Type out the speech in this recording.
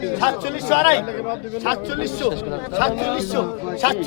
4700 আড়াই, 4700, 4700।